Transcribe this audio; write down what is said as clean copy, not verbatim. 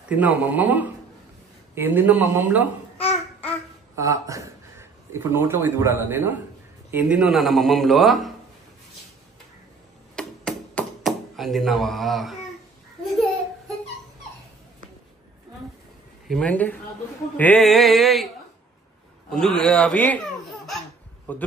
తిన్నావా మమ్మమ్మ? ఏం తిన్నావు మమ్మంలో? ఇప్పుడు నోట్లో ఇది కూడా నేను. ఏం తిన్నావు నాన్న మమ్మంలో? అని తిన్నావా? ఏమైంది? ఏ ఏ ఏ ముందు అవి వద్దు.